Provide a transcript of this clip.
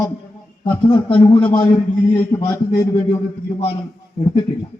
കർഷകർക്ക് അനുകൂലമായ ഒരു രീതിയിലേക്ക് മാറ്റുന്നതിന് വേണ്ടിയുള്ള തീരുമാനം എടുത്തിട്ടില്ല.